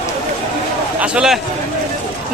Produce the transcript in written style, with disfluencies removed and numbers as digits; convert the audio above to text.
আসলে।